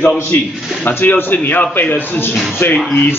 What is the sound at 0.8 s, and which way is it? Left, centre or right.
A man's voice, left.